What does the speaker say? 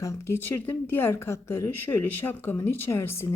Kat geçirdim. Diğer katları şöyle şapkamın içerisine.